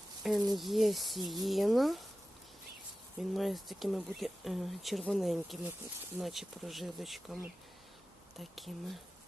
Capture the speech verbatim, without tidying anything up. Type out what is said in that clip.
Н Е Сієна. Він має з такими бути е, червоненькими, наче прожилочками такими.